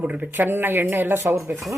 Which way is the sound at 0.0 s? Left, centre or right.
Right.